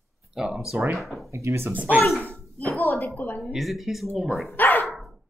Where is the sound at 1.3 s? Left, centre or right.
Right.